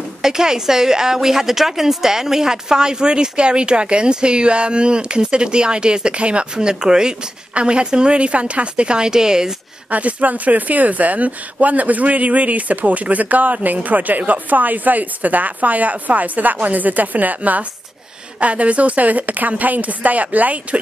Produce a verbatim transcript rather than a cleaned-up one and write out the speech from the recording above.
Okay, so uh, we had the Dragon's Den. We had five really scary dragons who um, considered the ideas that came up from the group, and we had some really fantastic ideas. I'll just run through a few of them. One that was really, really supported was a gardening project. We got five votes for that, five out of five, so that one is a definite must. Uh, there was also a campaign to stay up late, which